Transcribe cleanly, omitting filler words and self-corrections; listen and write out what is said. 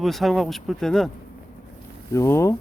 사용하고 싶을 때는 요.